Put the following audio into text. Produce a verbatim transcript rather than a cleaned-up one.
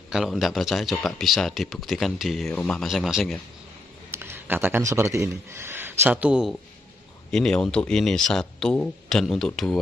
Kalau tidak percaya coba bisa dibuktikan di rumah masing-masing ya. Katakan seperti ini. Satu ini ya, untuk ini satu dan untuk dua.